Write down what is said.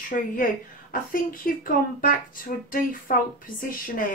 True you. I think you've gone back to a default position,